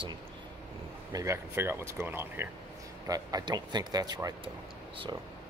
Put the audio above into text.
And maybe I can figure out what's going on here. But I don't think that's right though. So.